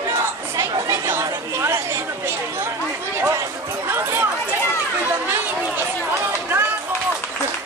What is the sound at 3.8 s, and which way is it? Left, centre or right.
Run, right.